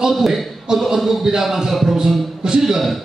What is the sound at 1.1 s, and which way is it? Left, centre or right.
Speech, centre.